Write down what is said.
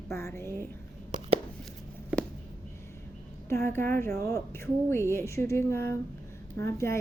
ပါတယ်။ဒါကတော့ဖြိုးဝေရဲ့ရွှေတွင်းကောင်းငါးပြား။